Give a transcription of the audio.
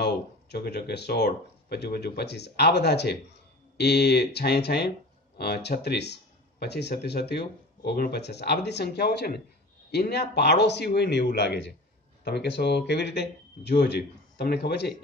9, ચોકે ચોકે 16, પચું પચું 25, આ બધા છે એ છાંયે છાંયે 36, પછી સત્યુ સત્યુ 49, આ બધી સંખ્યાઓ છે ને એના પાડોશી હોય ને એવું લાગે છે. તમે કહેશો કેવી રીતે? જોજે, તમને ખબર છે.